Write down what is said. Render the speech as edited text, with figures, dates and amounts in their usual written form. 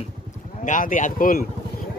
ଗାଁ ତି ଆଜକୁଲ।